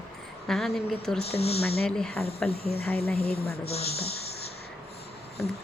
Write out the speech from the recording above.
ನಾನು ನಿಮಗೆ ತೋರಿಸ್ತೀನಿ ಮನೆಯಲ್ಲಿ ಹರ್ಬಲ್ ಹೇರ್ ಆಯಿಲ್ನ ಹೇಗೆ ಮಾಡೋದು ಅಂತ.